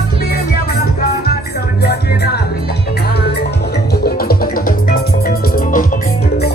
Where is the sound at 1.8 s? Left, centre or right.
Left.